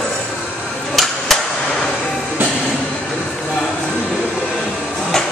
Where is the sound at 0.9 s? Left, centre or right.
Centre.